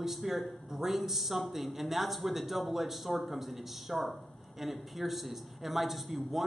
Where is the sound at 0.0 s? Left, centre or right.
Centre.